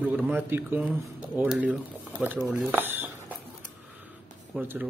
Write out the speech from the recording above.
Cromático, óleo, cuatro óleos, cuatro.